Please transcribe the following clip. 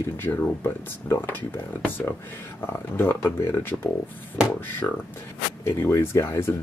In general, but it's not too bad, so not unmanageable for sure. Anyways, guys,